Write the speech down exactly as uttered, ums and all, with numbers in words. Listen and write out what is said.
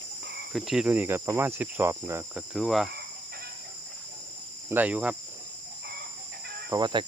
พื้นที่ตัวนี้ก็ประมาณสิบสอบก็ก็ถือว่า ได้อยู่ครับ เพราะว่าแต่